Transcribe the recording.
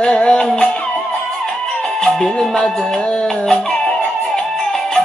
Bilmadim.